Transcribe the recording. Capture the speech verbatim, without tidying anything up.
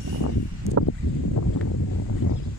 (no speech)